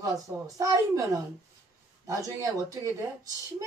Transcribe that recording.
가서 쌓이면은 나중에 어떻게 돼? 치매.